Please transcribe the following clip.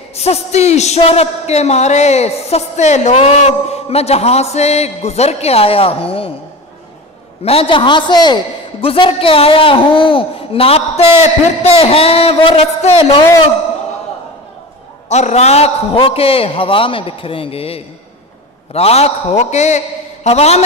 सस्ती शोहरत के मारे सस्ते लोग, मैं जहां से गुजर के आया हूं, मैं जहां से गुजर के आया हूं, नापते फिरते हैं वो रस्ते लोग। और राख होके हवा में बिखरेंगे, राख होके हवा में।